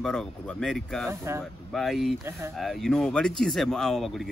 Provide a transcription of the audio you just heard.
Mbaro korwa America, korwa Dubai, bari chinsemo ao bakorigereria.